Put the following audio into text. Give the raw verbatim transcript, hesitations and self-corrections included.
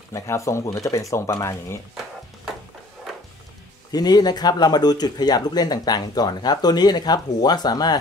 นะครับทรงหุ่นก็จะเป็นทรงประมาณอย่างนี้ ทีนี้นะครับเรามาดูจุดขยับลูกเล่นต่างๆกันก่อนนะครับ ตัวนี้นะครับหัวสามารถ